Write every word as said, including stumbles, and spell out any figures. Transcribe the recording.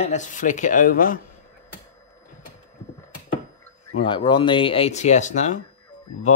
Let's flick it over. All right, we're on the A T S now.